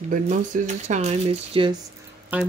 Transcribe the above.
But most of the time, it's just I'm